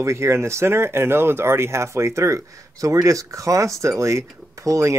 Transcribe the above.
Over here in the center, and another one's already halfway through. So we're just constantly pulling.